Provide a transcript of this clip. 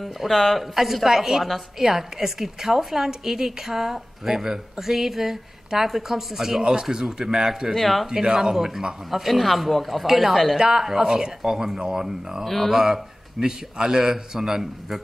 Oder finde ich das auch woanders? Ja, es gibt Kaufland, Edeka, Rewe. Rewe, da bekommst du es Also ausgesuchte Märkte, die da auch mitmachen. In Hamburg, auf alle Fälle. Da ja, auch im Norden, ne? Aber nicht alle, sondern wirklich.